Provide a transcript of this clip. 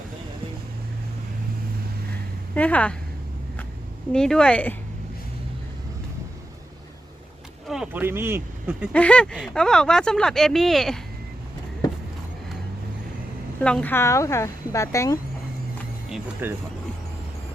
นี่ค่ะ นี่ด้วย Oh, pour me. เขาบอกว่าสำหรับเอมี่ รองเท้าค่ะ บาแตง Et pour téléphone.